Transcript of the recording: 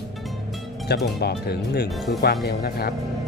จะบ่งบอกถึง 1 คือความเร็วนะครับ